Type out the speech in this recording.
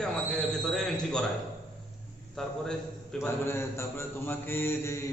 আমাকে ভেতরে এন্ট্রি করায়। তারপরে পেপার তারপরে তোমাকে যে।